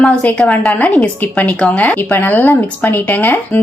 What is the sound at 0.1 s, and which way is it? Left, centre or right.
A woman's voice, centre.